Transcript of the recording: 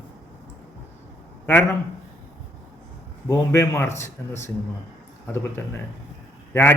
കാരണം ബോംബെ മാർച്ച് എന്ന സിനിമ, അതുപോലെ തന്നെ.